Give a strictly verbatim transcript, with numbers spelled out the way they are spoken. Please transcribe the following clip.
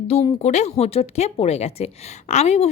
দুম করে হোঁচট খেয়ে পড়ে গেছে। আমি।